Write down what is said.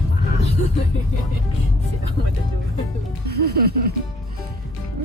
เสียงมันจะดู